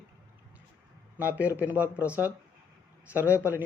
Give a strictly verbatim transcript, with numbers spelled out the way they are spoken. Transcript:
నా పేరు పెనుబాకు ప్రసాద్, సర్వేపల్లి.